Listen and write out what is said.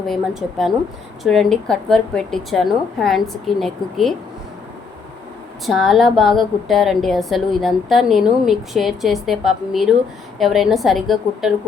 వేయమని చెప్పాను. చూడండి, కట్ వర్క్ పెట్టించాను హ్యాండ్స్కి, నెక్కి. చాలా బాగా కుట్టారండి అసలు. ఇదంతా నేను మీకు షేర్ చేస్తే పాపం మీరు ఎవరైనా సరిగ్గా కుట్టరు.